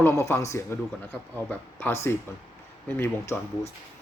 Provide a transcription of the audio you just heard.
เรามาฟังเสียงกันดูก่อนนะครับ เอาแบบ passive ก่อนไม่มีวงจร boost.